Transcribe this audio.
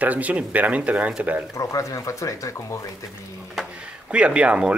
Trasmissioni veramente veramente belle. Procuratevi un fazzoletto e commuovetevi. Qui abbiamo